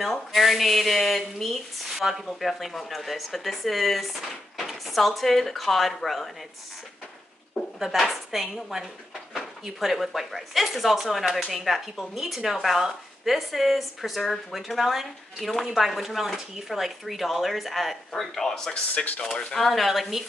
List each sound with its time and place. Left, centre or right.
0.0 s speech: centre
7.8 s speech: centre
18.7 s speech: left
19.3 s speech: centre